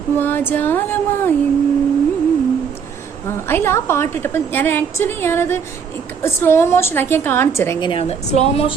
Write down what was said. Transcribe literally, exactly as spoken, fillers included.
വാചാലമായി. അതിൽ ആ പാട്ടിട്ടപ്പം ഞാൻ ആക്ച്വലി ഞാനത് സ്ലോ മോഷനാക്കി ഞാൻ കാണിച്ചുതരാം എങ്ങനെയാണ് സ്ലോ മോഷൻ.